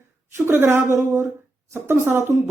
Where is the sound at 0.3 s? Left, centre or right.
Right.